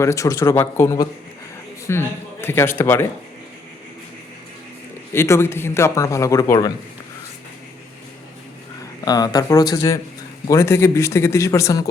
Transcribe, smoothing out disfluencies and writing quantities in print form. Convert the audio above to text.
পারে, ছোটো ছোটো বাক্য অনুবাদ থেকে আসতে পারে। এই টপিক থেকে কিন্তু আপনারা ভালো করে পড়বেন। তারপর হচ্ছে যে গণিত থেকে 20 থেকে 30%